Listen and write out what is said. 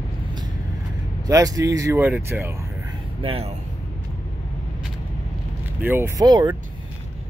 So that's the easy way to tell. Now, the old Ford.